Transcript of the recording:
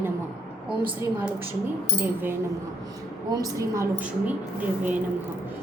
नमः. ओम श्री महालक्ष्मी देव्याय नमः. ओम श्री महालक्ष्मी देव्याय नमः.